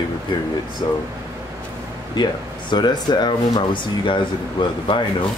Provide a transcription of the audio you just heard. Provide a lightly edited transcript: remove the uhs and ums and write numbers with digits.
Period. So yeah, so that's the album. I will see you guys in, well, the vinyl.